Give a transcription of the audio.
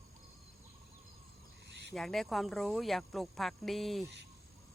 อยากได้ความรู้อยากปลูกผักดี